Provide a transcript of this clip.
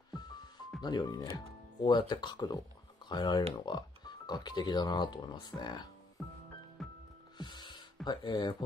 何よりね、こうやって角度を変えられるのが画期的だなと思いますね。はい、こ